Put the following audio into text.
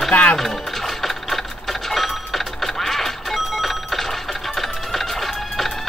Barrels.